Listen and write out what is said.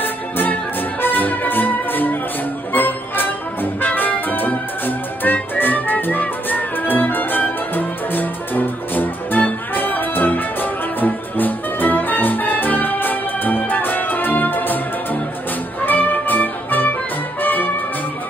(no speech)